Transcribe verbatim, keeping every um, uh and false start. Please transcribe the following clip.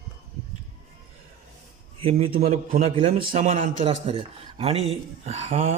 हे मी तुम्हाला खुणा केल्या म्हणजे समान अंतर असणार आहे. आणि हा.